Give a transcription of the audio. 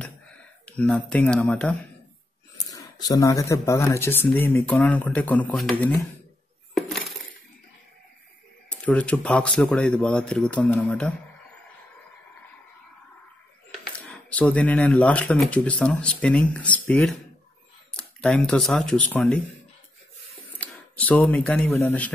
Nothing అనమాట. So నాకైతే బాగా నచ్చేసింది. మీకు కొనాలనుకుంటే కొనుక్కోండి దీన్ని. చూడొచ్చు, బాక్స్లో కూడా ఇది బాగా తిరుగుతుంది అనమాట. సో దీన్ని నేను లాస్ట్లో మీకు చూపిస్తాను, స్పిన్నింగ్ స్పీడ్ టైంతో సహా చూసుకోండి. సో మీకు కానీ వీడియో నచ్చినట్లయితే.